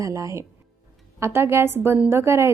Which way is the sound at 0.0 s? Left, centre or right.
Right.